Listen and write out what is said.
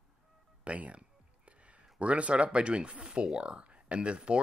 Bam. We're going to start off by doing 4, and the 4